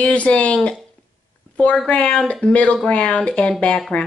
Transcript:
Using foreground, middle ground, and background.